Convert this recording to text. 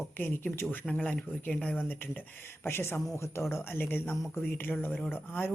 ഒക്കെ എനിക്കും ചൂഷണങ്ങൾ അനുഭവിക്കേണ്ടതായി വന്നിട്ടുണ്ട്. പക്ഷേ സമൂഹത്തോടോ അല്ലെങ്കിൽ നമുക്ക് വീട്ടിലുള്ളവരോടോ ആരോടും.